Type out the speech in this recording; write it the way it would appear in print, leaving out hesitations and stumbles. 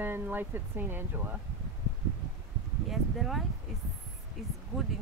Life at St. Angela? Yes, the life is good in